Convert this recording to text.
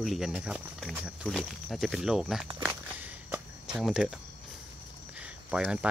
ทุเรียนนะครับนี่ครับทุเรียนน่าจะเป็นโรคนะ ช่างมันเถอะ ปล่อยมันไป